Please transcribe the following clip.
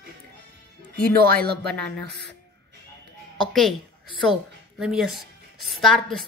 You know I love bananas. Okay, so let me just start this.